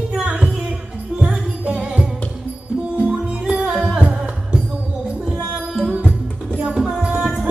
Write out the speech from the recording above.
ไกล นะอีแก่ กูนี่เลิศสูงล้ำอย่ามา